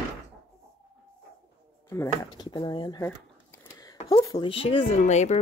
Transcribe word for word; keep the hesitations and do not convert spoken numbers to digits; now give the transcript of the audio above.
I'm gonna have to keep an eye on her. Hopefully she is in labor.